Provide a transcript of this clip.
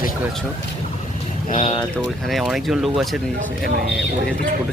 দেখতে পাচ্ছ। তো ওইখানে অনেকজন লোক আছে, মানে ওর যেহেতু ছোটো।